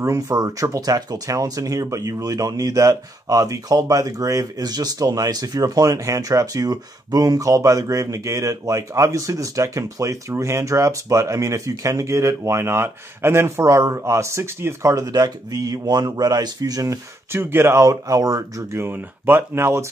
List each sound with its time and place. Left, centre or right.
0.0 s speech: right
15.5 s speech: right
17.4 s speech: right